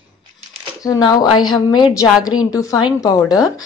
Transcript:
So now I have made jaggery into fine powder.